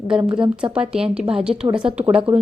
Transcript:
गरम गरम चपाती आणि ती भाजी थोडासा तुकडा करून.